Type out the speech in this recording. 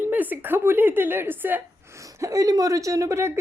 Kabul edilirse ölüm orucunu bırakacağım.